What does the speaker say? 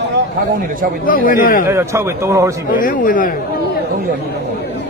ထားကောင်းနေတယ်6ပေ ဝင်သွားတာ အဲ့တော့6ပေ3လောက်ရှိမယ် ဝင်သွားတယ် 3ကျော်ညတော့။